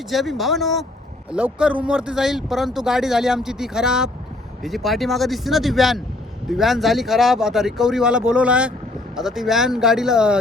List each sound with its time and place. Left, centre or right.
0.1 s speech: centre